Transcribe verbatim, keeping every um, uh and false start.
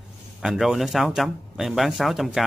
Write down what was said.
Android nó sáu chấm, em bán sáu trăm k.